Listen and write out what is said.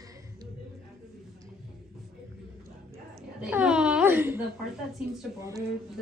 Yeah, the part that seems to bother